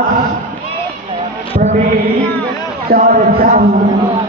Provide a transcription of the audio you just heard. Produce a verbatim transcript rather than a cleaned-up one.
Praveen Shaurya Sahu.